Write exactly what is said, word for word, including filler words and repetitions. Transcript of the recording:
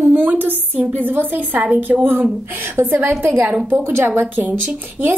Muito simples e vocês sabem que eu amo. Você vai pegar um pouco de água quente e